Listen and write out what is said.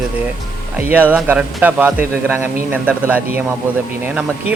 ஐயா தான் கரெக்டாக பார்த்துட்டு இருக்கிறாங்க மீன் எந்த இடத்துல அதிகமாக போகுது அப்படின்னு. நம்ம கீழே.